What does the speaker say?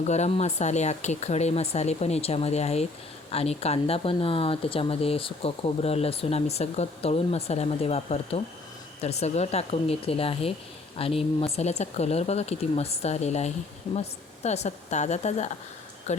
गरम मसाले, अख्खे खडे मसाले पण याच्यामध्ये आहेत आणि कांदा पण त्याच्यामध्ये सुकं खोबरं, लसूण आम्ही सगळं तळून मसाल्यामध्ये वापरतो. तर सगळं टाकून घेतलेलं आहे आणि मसाल्याचा कलर बघा किती मस्त आलेला आहे. मस्त असा ताजा ताजा.